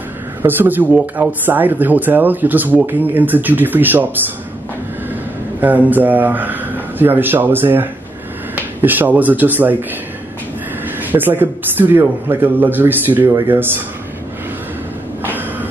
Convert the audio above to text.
As soon as you walk outside of the hotel, you're just walking into duty-free shops. And you have your showers here. Your showers are just like, it's like a studio, like a luxury studio, I guess.